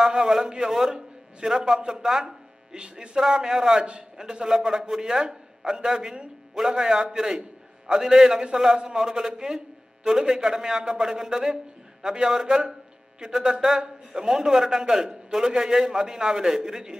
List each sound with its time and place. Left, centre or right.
0.0 s a man's voice: centre
2.7 s speech: right
3.2 s a man's voice: centre
10.9 s a man's voice: centre